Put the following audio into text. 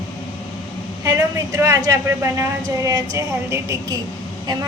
Hello મિત્રો, આજે આપણે બનાવવા જઈ રહ્યા છીએ હેલ્ધી ટિક્કી. એમાં